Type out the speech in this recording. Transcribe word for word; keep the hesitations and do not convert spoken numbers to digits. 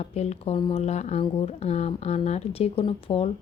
Apple, কমলা, আঙ্গুর, আম, আনার যে কোনো ফল।